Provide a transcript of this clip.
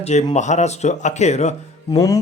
जय महाराष्ट्र. अखेर मुंबई.